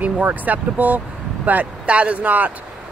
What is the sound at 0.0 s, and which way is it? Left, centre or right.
Speech, right.